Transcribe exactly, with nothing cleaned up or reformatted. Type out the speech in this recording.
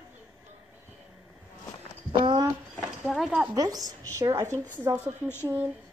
Um, then I got this shirt. I think this is also from Shein.